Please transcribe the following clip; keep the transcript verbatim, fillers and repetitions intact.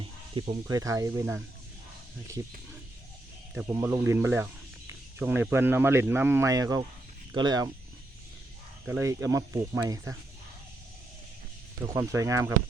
ที่ผมเคยถ่ายไว้นาน คลิป แต่ผมมาลงดินมาแล้ว ช่วงนี้เพื่อนเอามาเล่นมาใหม่ก็ก็เลยเอา ก็เลยเอามาปลูกใหม่ซะ เพื่อความสวยงามครับ